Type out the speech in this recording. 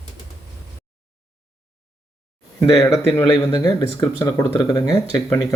இந்த இடத்தின் விலை வந்துங்க டிஸ்கிரிப்ஷனில் கொடுத்துருக்குதுங்க, செக் பண்ணிக்கோங்க.